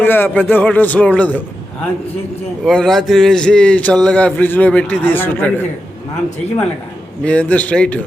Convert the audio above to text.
పెద్ద హోటల్స్లో ఉండదు. వాడు రాత్రి వేసి చల్లగా ఫ్రిడ్జ్లో పెట్టి తీసుకుంటాడు. మనం చెయ్యమలగా. మీ ఎంత స్ట్రైట్.